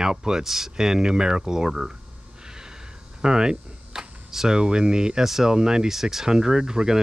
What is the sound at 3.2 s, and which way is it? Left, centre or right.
Speech, centre.